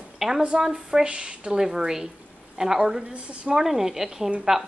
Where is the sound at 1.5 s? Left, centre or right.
Centre.